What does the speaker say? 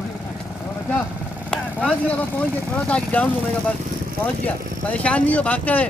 बच्चा पहुंच गया, बस पहुंच गया, थोड़ा सा आगे ग्राउंड घूमेगा, बस पहुंच गया, परेशान नहीं हो, भागते रहे।